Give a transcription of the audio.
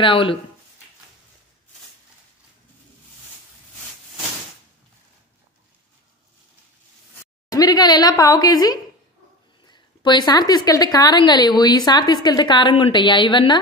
గ్రాములు. పచ్చిమిరకాయలు ఎలా పావు కేజీ? పోయినసారి తీసుకెళ్తే కారంగా లేవు, ఈసారి తీసుకెళ్తే కారంగా ఉంటాయా ఇవన్నా?